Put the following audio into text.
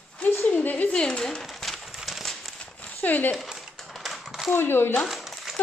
Ve şimdi üzerini şöyle folyoyla.